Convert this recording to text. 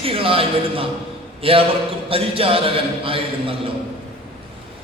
ായി വരുന്ന ഏവർക്കും പരിചാരകൻ ആയിരുന്നല്ലോ.